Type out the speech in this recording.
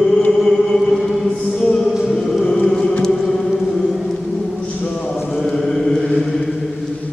Să cânt cu jale.